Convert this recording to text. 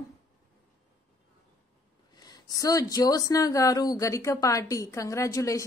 So Jyotsna గారు Garikapati, congratulation.